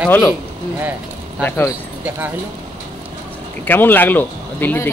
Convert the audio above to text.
হলো? হ্যাঁ, দেখা হয়েছে। দেখা হলো। কেমন লাগলো দিল্লিতে?